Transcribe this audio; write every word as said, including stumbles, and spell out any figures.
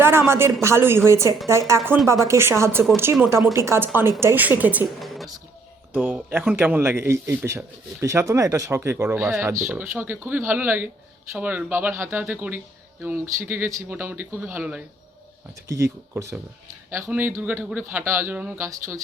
আমাদের ভালোই হয়েছে, তাই এখন বাবাকে সাহায্য করছি। মোটামুটি কাজ অনেকটাই শিখেছি। তো এখন কেমন লাগে এই এই পেশা? পেশা তো না, এটা শখে করো বা হ্যাঁ, সাহায্য করো? শখে খুবই ভালো লাগে, সবার বাবার হাতে হাতে করি এবং শিখে গেছি মোটামুটি, খুবই ভালো লাগে। আচ্ছা, কি কি করছো এবার? এখন এই দুর্গা ঠাকুরের ফাটা আজরানোর কাজ চলছে।